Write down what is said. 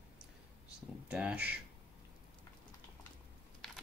Just a little dash.